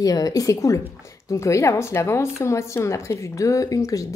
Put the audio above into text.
Et c'est cool. Donc il avance, il avance. Ce mois-ci, on en a prévu deux. Une que j'ai